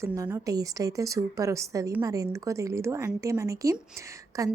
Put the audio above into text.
Taste అయితే super వస్తుంది. మరి ఎందుకో తెలీదు. అంటే మనకి.